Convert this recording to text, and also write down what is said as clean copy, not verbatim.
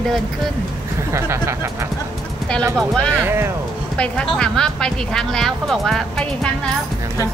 เดินขึ้น แต่เราบอกว่า ไปครั้งถามว่าไปกี่ครั้งแล้วเขาบอกว่าไปกี่ครั้งแล้ว ยังไม่